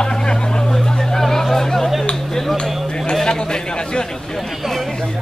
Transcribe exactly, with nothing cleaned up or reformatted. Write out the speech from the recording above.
Las contraindicaciones.